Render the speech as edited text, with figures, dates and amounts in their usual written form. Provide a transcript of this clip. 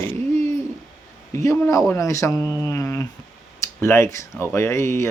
Eh, bigyan mo na ako ng isang likes o kaya.